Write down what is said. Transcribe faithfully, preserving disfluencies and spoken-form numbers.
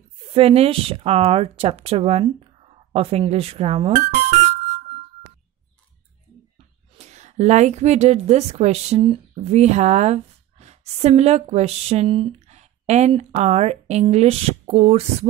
Finish our chapter one of English grammar. Like we did this question, we have similar question in our English course.